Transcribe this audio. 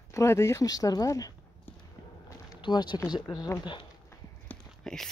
Burayı da yıkmışlar böyle. Duvar çekecekler herhalde. Neyse.